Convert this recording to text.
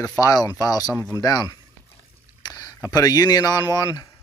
A file and file some of them down. I put a union on one.